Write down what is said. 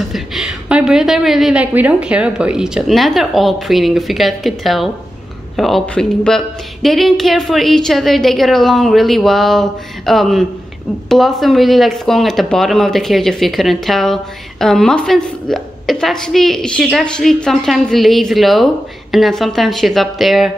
My birds are really like, we don't care about each other. Now they're all preening, if you guys could tell. They're all preening, but they didn't care for each other. They get along really well. Blossom really likes going at the bottom of the cage, if you couldn't tell. Muffins, she's actually sometimes lays low, and then sometimes she's up there.